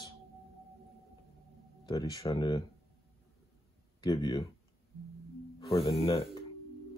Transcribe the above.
That he's trying to give you for the neck.